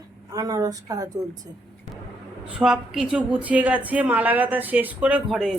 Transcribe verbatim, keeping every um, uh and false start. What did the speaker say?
আনারস খাওয়া চলছে। সব কিছু গুছিয়ে গেছে, মালা গাঁথা শেষ করে ঘরে।